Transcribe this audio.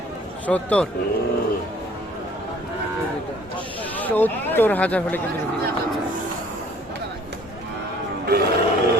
70, 70,000 হলে কিন্তু বিক্রি করতে চাচ্ছে।